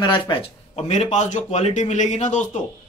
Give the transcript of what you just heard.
राज patch. और मेरे पास जो क्वालिटी मिलेगी ना दोस्तों,